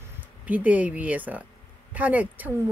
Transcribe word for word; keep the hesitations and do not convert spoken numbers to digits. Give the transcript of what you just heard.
비대위에서 탄핵 청문.